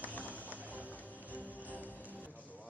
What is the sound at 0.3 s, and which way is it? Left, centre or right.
Music, right.